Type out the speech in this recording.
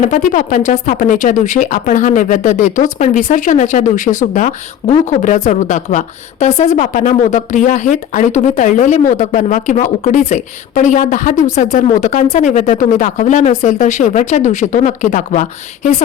गणपती बाप्पांच्या स्थापनेच्या दिवशी आपण हा नैवेद्य देतोच, पण विसर्जनाच्या दिवशी सुद्धा गुळ खोबरं जरूर दाखवा. तसंच बाप्पांना मोदक प्रिय आहेत आणि तुम्ही तळलेले मोदक बनवा किंवा उकडीचे, पण या 10 दिवसात जर मोदकांचा नैवेद्य तुम्ही दाखवला नसेल तर शेवटच्या दिवशी तो नक्की दाखवा. हे.